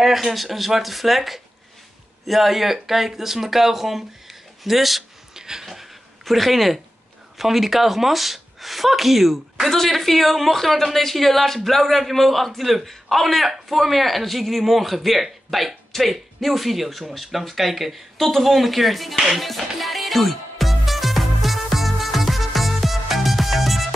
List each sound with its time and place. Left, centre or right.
0.0 s a woman's voice: centre
5.3 s a sound: centre
5.7 s a sound: centre
7.3 s a woman's voice: centre
19.1 s speech: centre
19.4 s music: centre